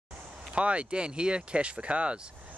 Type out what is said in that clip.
Hi, Dan here, Cash for Cars.